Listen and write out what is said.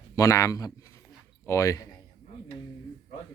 หม้อน้ำครับ ออย